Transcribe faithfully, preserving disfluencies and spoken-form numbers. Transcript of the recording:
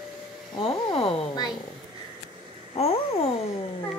Oh. Bye. Oh.